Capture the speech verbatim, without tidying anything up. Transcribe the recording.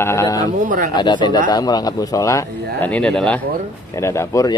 Tenda tamu merangkap musola. Ada tenda tamu merangkap musola. Dan ini Iya, ini adalah dapur. Tenda dapur.